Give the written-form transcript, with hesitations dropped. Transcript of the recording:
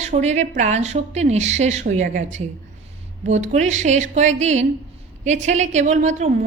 শরীরে প্রাণশক্তি নিঃশেষ হইয়া গেছে। বোধ করি শেষ কয়েকদিন এ ছেলে কেবলমাত্র।